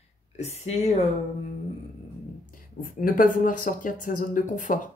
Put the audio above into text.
C'est ne pas vouloir sortir de sa zone de confort.